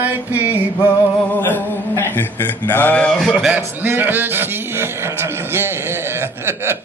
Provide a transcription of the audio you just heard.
People. Nah, that's nigga shit. Yeah.